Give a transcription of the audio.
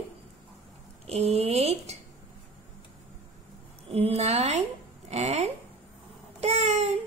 8, 9 and 10.